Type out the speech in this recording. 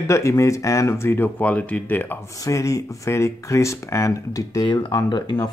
The image and video quality, they are very, very crisp and detailed under enough.